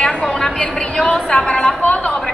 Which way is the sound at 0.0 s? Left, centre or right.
Centre.